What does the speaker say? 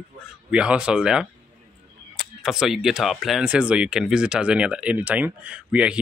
We are also there. That's where you get our appliances, or you can visit us any time. We are here.